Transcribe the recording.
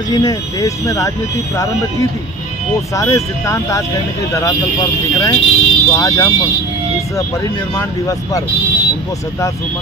जी ने देश में राजनीति प्रारंभ की थी, वो सारे सिद्धांत आज कहीं न कहीं धरातल पर दिख रहे हैं। तो आज हम इस परिनिर्वाण दिवस पर उनको श्रद्धा सुमन।